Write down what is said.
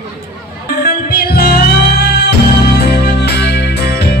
Pilak.